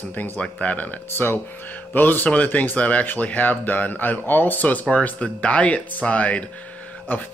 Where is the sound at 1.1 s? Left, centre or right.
Left.